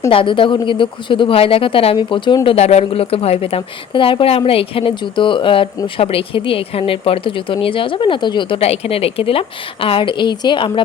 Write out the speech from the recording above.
দাদু তখন কিন্তু শুধু ভয় দেখাতো আর আমি প্রচণ্ড দারোয়ানগুলোকে ভয় পেতাম। তো তারপরে আমরা এখানে জুতো সব রেখে দিই, এখানের পরে তো জুতো নিয়ে যাওয়া যাবে না, তো জুতোটা এখানে রেখে দিলাম। আর এই যে আমরা।